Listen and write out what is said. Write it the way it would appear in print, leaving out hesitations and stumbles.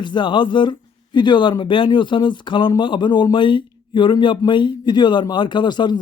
Size hazır. Videolarımı beğeniyorsanız kanalıma abone olmayı, yorum yapmayı, videolarımı arkadaşlarınızla